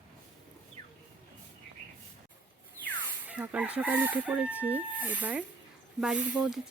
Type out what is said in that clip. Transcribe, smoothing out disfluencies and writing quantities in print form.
সকাল সকাল উঠে পড়েছি। এবার বাড়ির বৌদি।